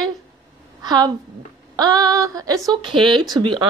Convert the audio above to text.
It's okay, to be honest.